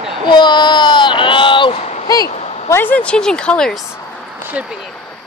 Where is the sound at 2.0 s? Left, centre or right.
Left.